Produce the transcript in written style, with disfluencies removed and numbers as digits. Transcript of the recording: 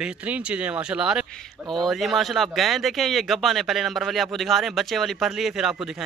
बेहतरीन चीज़ें हैं माशाल्लाह। और ये माशाल्लाह आप गायें देखें, ये गब्बा ने पहले नंबर वाली आपको दिखा रहे हैं, बच्चे वाली पर लिए फिर आपको दिखाएं।